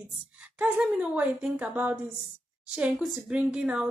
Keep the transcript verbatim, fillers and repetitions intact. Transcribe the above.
Guys, let me know what you think about this. Seun Kuti bringing out.